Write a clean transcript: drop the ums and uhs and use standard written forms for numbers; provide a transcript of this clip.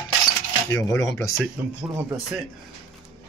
Et on va le remplacer. Donc pour le remplacer,